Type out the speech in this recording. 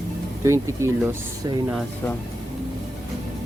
20 kilos ay nasa.